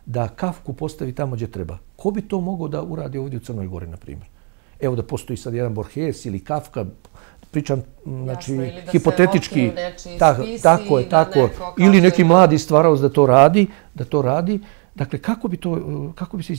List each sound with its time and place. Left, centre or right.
0.1 s speech: right